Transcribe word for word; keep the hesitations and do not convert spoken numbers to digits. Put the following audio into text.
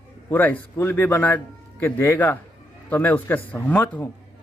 पूरा स्कूल भी बना के देगा तो मैं उसके सहमत हूँ।